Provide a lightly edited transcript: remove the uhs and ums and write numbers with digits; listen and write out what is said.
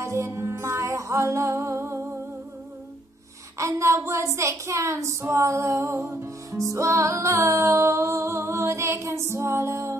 In my hollow, and that words they can swallow, swallow, they can swallow.